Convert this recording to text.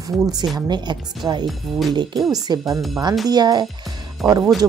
वूल से हमने एक्स्ट्रा एक वूल लेके उससे बंद बांध दिया है। और वो जो